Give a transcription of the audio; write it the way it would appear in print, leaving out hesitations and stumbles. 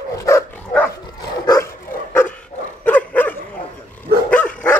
(no speech)